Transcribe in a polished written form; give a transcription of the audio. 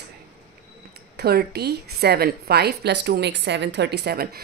37. 5 plus 2 makes 7, 37.